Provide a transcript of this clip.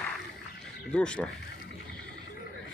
Душно.